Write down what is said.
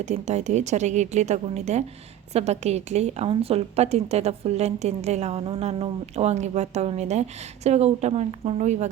ತಿಂತಾಯಿದ್ವಿ. ಚರಿಗೆ ಇಡ್ಲಿ ತಗೊಂಡಿದ್ದೆ, ಸಬ್ಬಕ್ಕಿ ಇಡ್ಲಿ. ಅವನು ಸ್ವಲ್ಪ ತಿಂತಾಯಿದ್ದ, ಫುಲ್ ಏನು ತಿನ್ನಲಿಲ್ಲ ಅವನು. ನಾನು ವಾಂಗಿಬಾತ್ ತೊಗೊಂಡಿದ್ದೆ. ಸೊ ಇವಾಗ ಊಟ ಮಾಡಿಕೊಂಡು ಇವಾಗ.